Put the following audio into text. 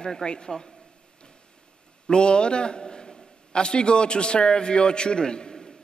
Grateful. Lord, as we go to serve your children,